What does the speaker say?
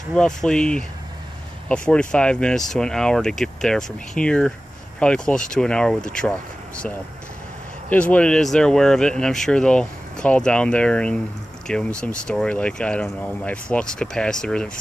Roughly a 45 minutes to an hour to get there from here, probably close to an hour with the truck. So it is what it is. They're aware of it, and I'm sure they'll call down there and give them some story like, I don't know, my flux capacitor isn't